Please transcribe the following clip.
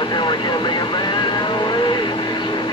I can't make it bad.